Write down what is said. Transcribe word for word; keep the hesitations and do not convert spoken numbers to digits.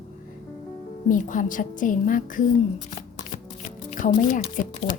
มีความชัดเจนมากขึ้น เขาไม่อยากเจ็บปวด